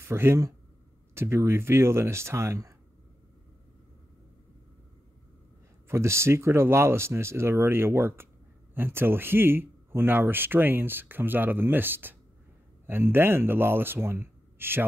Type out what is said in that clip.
For him to be revealed in his time. For the secret of lawlessness is already at work, until he who now restrains comes out of the mist. And then the lawless one shall